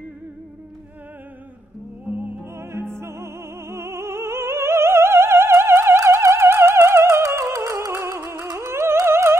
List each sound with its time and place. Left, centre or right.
2.0 s music: right
2.5 s music: right
8.0 s flamenco: right
9.0 s music: right